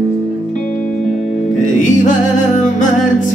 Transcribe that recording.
Que iba a marchar.